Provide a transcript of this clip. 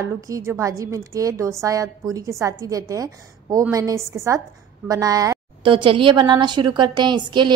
आलू की जो भाजी मिलती है डोसा या पूरी के साथ ही देते हैं, वो मैंने इसके साथ बनाया है। तो चलिए बनाना शुरू करते हैं। इसके लिए।